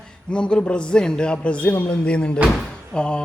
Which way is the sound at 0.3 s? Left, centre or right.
Centre.